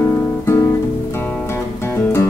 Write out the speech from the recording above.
(no speech)